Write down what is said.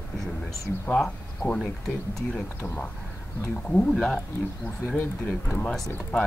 Je ne me suis pas connecté directement. Du coup, là, il ouvrirait directement cette page.